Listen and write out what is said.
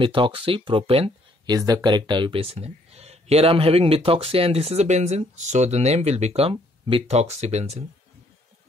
Methoxypropane is the correct IUPAC name. Here I am having methoxy and this is a benzene, so the name will become methoxybenzene.